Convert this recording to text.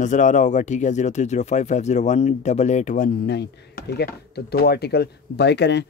नज़र आ रहा होगा, ठीक है, 03055018819, ठीक है। तो दो आर्टिकल बाय करें।